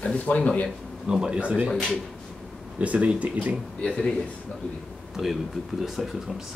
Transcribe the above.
This morning not yet. No, but yesterday? That's what you said. Yesterday eating? Yesterday, yes, not today. Okay, we put the side first.